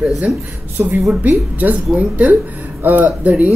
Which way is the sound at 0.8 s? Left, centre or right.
Right.